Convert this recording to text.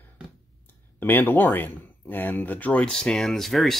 The Mandalorian. And the droid stand is very